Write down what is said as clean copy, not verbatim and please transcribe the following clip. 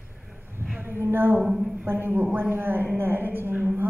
How do you know when you are in the editing room?